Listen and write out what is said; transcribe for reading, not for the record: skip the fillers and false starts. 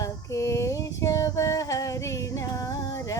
Keshava Hari Narayana.